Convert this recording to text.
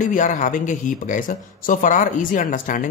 We are having a heap, guys. So for our easy understanding,